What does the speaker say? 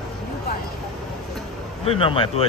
外面买多。